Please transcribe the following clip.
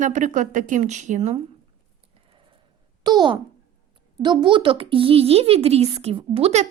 Наприклад, таким чином, то добуток її відрізків буде.